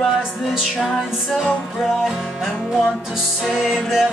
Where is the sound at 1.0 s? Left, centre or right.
Centre.